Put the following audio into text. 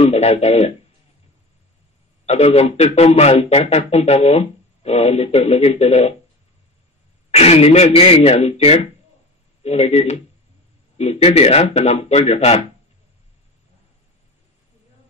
ᱵᱟᱲᱟᱭ ᱫᱟᱲᱮᱭᱟᱜᱼᱟ᱾ ᱟᱫᱚ ᱜᱚᱢᱠᱮ ᱠᱚ, ᱢᱟ ᱤᱧ ᱯᱟᱦᱴᱟ ᱠᱷᱚᱱ ᱛᱟᱵᱚ ᱱᱤᱛᱚᱜ ᱞᱟᱹᱜᱤᱫ ᱛᱮᱫᱚ ᱱᱤᱱᱟᱹᱜ ᱜᱮ ᱤᱧᱟᱹᱜ ᱵᱤᱪᱟᱹᱨ ᱱᱚᱰᱮ ᱜᱮ ᱢᱩᱪᱟᱹᱫᱮᱜᱼᱟ᱾ ᱥᱟᱱᱟᱢ ᱠᱚ ᱡᱚᱦᱟᱨ᱾